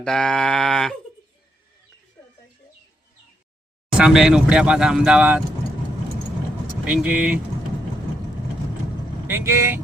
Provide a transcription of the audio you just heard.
ટાટા. સામે ઉપડ્યા પાછા અમદાવાદ. પિંકી, પિંકી.